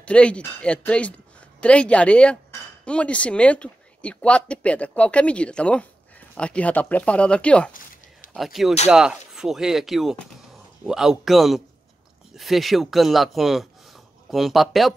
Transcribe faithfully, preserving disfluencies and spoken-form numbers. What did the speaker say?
Três de, é, três, três de areia, uma de cimento e quatro de pedra. Qualquer medida, tá bom? Aqui já tá preparado aqui, ó. Aqui eu já forrei aqui o, o, o cano, fechei o cano lá com, com papel.